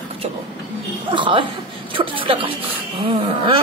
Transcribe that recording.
चलो खाओ, छोटा छोटा कर।